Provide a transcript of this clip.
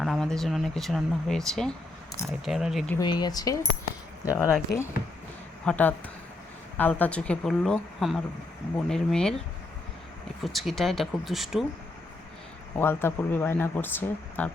আর আমাদের জন্য অনেক কিছু রান্না হয়েছে। আর এটা ওরা রেডি হয়ে গেছে। যাওয়ার আগে হঠাৎ আলতা চোখে পড়লো আমার বোনের মেয়ের, এই পুচকিটা, এটা খুব দুষ্টু, ও আলতা পরবে বায়না করছে। তারপর।